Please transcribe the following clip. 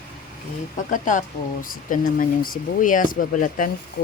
Okay, pagkatapos, ito naman yung sibuyas, babalatan ko.